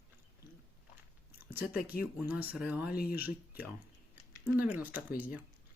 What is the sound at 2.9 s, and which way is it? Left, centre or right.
Speech, left.